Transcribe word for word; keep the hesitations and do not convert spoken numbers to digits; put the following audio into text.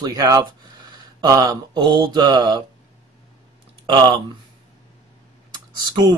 Have um, old uh, um, school.